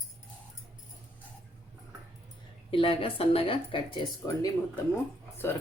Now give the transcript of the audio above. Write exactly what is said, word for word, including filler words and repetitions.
ఇలాగా సన్నగా కట్ చేసుకోండి మొత్తము. సొర.